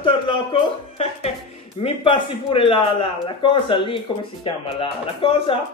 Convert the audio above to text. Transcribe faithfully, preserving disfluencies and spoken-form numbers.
Dottor Loco, mi passi pure la, la, la cosa lì, come si chiama la, la cosa?